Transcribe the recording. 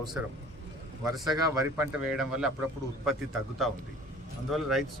అవసరం. వరుసగా వరి పంట వేయడం వల్ల అప్పుడప్పుడు ఉత్పత్తి తగ్గుతూ ఉంది. అందువల్ల రైతు.